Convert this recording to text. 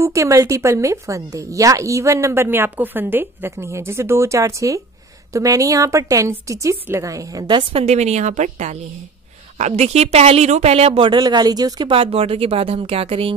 के मल्टीपल में फंदे या इवन नंबर में आपको फंदे रखनी है, जैसे 2, 4, 6। तो मैंने यहाँ पर 10 स्टिचेस लगाए हैं, 10 फंदे मैंने यहाँ पर डाले हैं। अब देखिए पहली रो पहले आप बॉर्डर लगा लीजिए, उसके बाद बॉर्डर के बाद हम क्या करेंगे।